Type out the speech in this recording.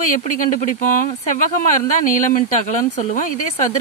எப்படி கண்டுபிடிப்போம்? செவ்வகமா இருந்தா நீளம் இன்ட்டு அகலம்னு சொல்லுவோம். இதே சதுர